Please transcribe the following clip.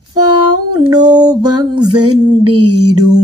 Pháo nổ vang rền đi đùng.